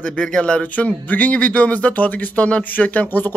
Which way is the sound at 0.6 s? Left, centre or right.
Left.